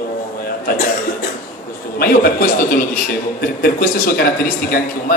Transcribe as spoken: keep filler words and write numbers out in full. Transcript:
E a tagliare questo. Ma io per questo te lo dicevo, per, per queste sue caratteristiche anche umane.